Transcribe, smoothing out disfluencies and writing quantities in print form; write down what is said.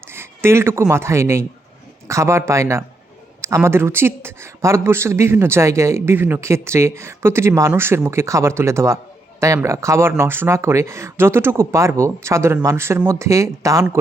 তেলটুকু মাথায় নেই, খাবার পায় না। আমাদের উচিত ভারতবর্ষের বিভিন্ন জায়গায় বিভিন্ন ক্ষেত্রে প্রতিটি মানুষের মুখে খাবার তুলে দেওয়া। তাই আমরা খাবার নষ্ট না করে যতটুকু পারবো সাধারণ মানুষের মধ্যে দান করে।